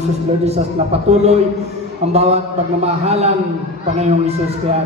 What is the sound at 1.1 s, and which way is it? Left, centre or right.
Music, centre.